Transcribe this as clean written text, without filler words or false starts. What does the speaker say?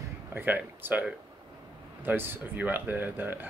Okay, so those of you out there that